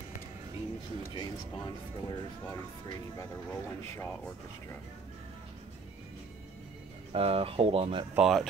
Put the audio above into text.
Themes from the James Bond Thrillers, Volume 3 by the Roland Shaw Orchestra. Hold on that thought.